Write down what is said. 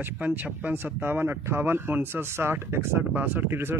55 56 57 58 59 60 61 62 63।